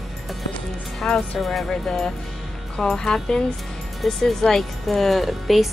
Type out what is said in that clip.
A person's house or wherever the call happens. This is like the base.